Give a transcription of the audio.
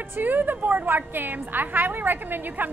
To the Boardwalk Games. I highly recommend you come.